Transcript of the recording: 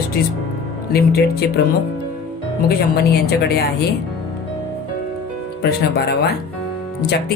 Industries लिमिटेडचे प्रमुख मुकेश अंबानी यांच्याकडे आहे. प्रश्न 12वा, जागतिक.